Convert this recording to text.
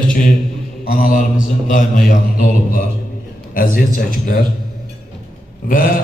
Ki, analarımızın daima yanında olublar, əziyyət çəkiblər və.